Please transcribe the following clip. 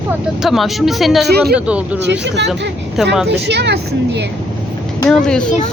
Tamam, şimdi senin arabanı da doldururuz Çünkü kızım. Sen Tamamdır. taşıyamazsın diye. Ne alıyorsun?